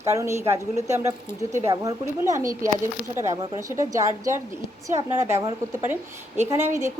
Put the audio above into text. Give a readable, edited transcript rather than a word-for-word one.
কারণ এই গাছগুলোতে আমরা পুজোতে ব্যবহার করি বলে আমি এই পেঁয়াজের খোসাটা ব্যবহার করি। সেটা যার যার ইচ্ছে আপনারা ব্যবহার করতে পারেন। এখানে আমি দেখুন।